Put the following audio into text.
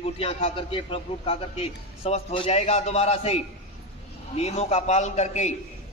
बूटियां खा करके, फल फ्रूट खा करके स्वस्थ हो जाएगा दोबारा से, नियमों का पालन करके।